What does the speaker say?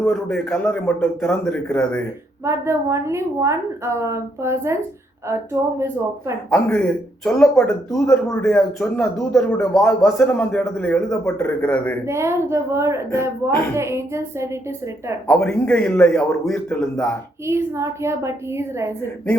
ஒருவருடைய கல்லறை மட்டும் திறந்திருக்கிறது. But the only one person's tomb is open. அங்கு சொல்லப்பட்ட தூதர்களுடைய சொன்ன தூதர்களுடைய வசனம் அந்த இடத்துல எழுதப்பட்டிருக்கிறது. There the word, what the angel said, it is written. அவர் இங்கே இல்லை, அவர் உயிர்த்தெழுந்தார். He is not here, but he is risen. நீங்க.